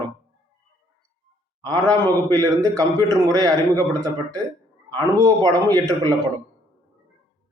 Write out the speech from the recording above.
ஆறாம் வகுப்பிலிருந்து கம்ப்யூட்டர் முறை அறிமுகப்படுத்தப்பட்டு அனுபவ பாடமும் ஏற்றுக்கொள்ளப்படும்.